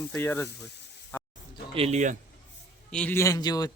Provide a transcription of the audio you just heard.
તૈયાર જ હોય. એલિયન. એલિયન જેવો.